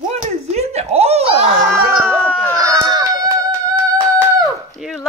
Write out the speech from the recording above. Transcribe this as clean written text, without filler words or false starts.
What is in there? Oh, you got it open. You